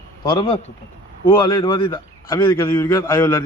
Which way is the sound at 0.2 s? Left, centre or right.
Centre.